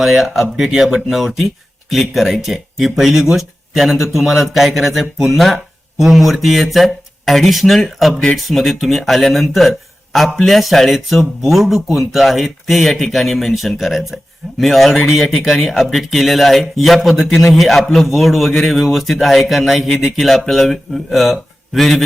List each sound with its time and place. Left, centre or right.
0.0 s speech: centre